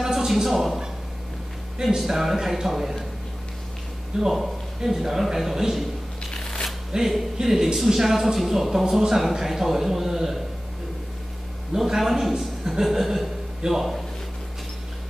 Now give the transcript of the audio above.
足清楚啊，彼毋是台湾人开拓的啊，对无？彼毋是台湾人开拓，彼是，彼个历史写甲足清楚，当初啥人开拓的，什么？No Taiwanese，对无？